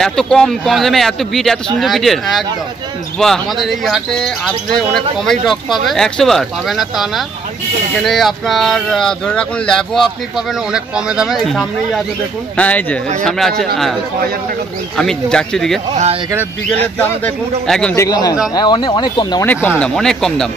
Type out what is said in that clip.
এত কম কম দামে এত বিট, এত সুন্দর বিটের। একদম। বাহ। আমাদের এই হাটে আসলে অনেক কমেই ডগ পাবে। 100 বার পাবে না তা না। এখানে আপনার ধরে রাখুন ল্যাবও আপনি পাবেন অনেক কমে দামে। এই সামনেই আছে দেখুন। হ্যাঁ, এই যে সামনে আছে। হ্যাঁ, 6000 টাকা বলছে। আমি যাচ্ছি দিকে। হ্যাঁ, এখানে বিগেলের দাম দেখুন। একদম দেখলাম। হ্যাঁ, অনেক অনেক কম দাম, অনেক কম দাম, অনেক কম দাম।